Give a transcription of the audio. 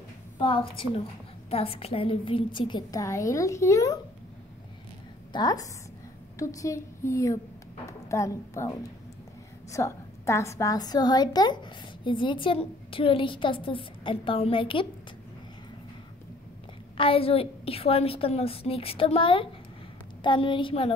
Braucht sie noch das kleine winzige Teil hier. Das tut sie hier dann bauen. So, das war's für heute. Ihr seht ja natürlich, dass das ein Baum ergibt. Also, ich freue mich dann das nächste Mal. Dann würde ich mal